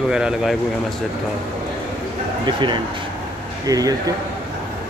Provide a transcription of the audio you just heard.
वगैरह लगाए हुए हैं मस्जिद का, डिफरेंट एरियाज़ के।